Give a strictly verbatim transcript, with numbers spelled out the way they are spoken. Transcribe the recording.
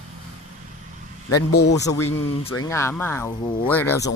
Rainbow swing สวยงามมาก โอ้โหเราส่ง